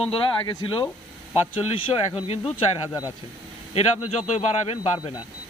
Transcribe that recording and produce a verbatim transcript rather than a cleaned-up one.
বন্ধুরা, আগে ছিল পাঁচচল্লিশশো, এখন কিন্তু চার হাজার আছে। এটা আপনি যতই বাড়াবেন বাড়বে না।